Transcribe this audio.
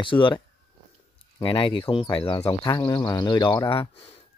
Xưa đấy. Ngày nay thì không phải là dòng thác nữa mà nơi đó đã.